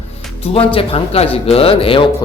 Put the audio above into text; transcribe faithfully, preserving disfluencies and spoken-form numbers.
두 번째 방까지는 에어컨.